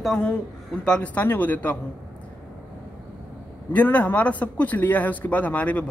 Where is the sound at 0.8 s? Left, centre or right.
Centre.